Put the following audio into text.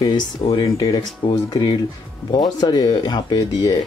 Face oriented, expose, grid, बहुत सारे यहाँ पे दिए।